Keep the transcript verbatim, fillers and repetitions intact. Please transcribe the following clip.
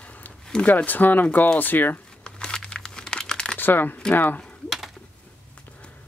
We've got a ton of galls here. So now,